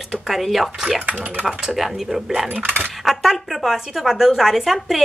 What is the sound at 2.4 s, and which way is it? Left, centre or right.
Speech, right.